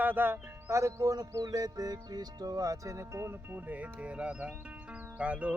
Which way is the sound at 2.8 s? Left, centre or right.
Right.